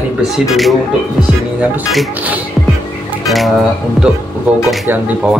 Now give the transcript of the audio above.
Ini besi dulu untuk di sininya bosku. Ya, untuk gogoh yang di bawah.